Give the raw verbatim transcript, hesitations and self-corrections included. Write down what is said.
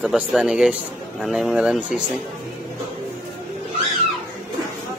Basta ni guys, nanay mga lansis ni.